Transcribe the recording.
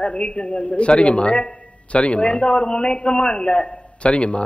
வீட்டுக்கு சரிங்கம்மா. சரிங்கம்மா. எந்த ஒரு முன்னேற்றமும் இல்லை. சரிங்கம்மா.